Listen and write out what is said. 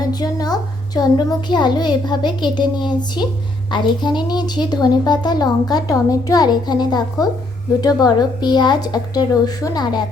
জন্য চন্দ্রমুখী আলু এভাবে কেটে নিয়েছি। আর এখানে নিয়েছি ধনেপাতা, লঙ্কা, টমেটো, আর এখানে দেখো দুটো বড় পেঁয়াজ, একটা রসুন আর।